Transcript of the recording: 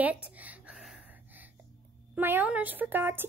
My owners forgot to